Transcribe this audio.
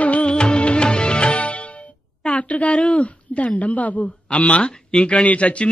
Doctor గారు దండం బాబు. అమ్మా, ఇంకా నీ చచ్చింది.